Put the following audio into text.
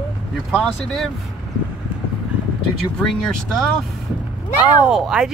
You're positive? Did you bring your stuff? No. Oh, I